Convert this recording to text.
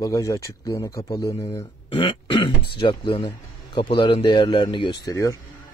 Bagaj açıklığını, kapalılığını, sıcaklığını, kapıların değerlerini gösteriyor.